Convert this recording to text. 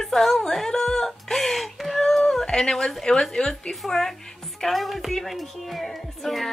So little. No. And it was before Sky was even here. So.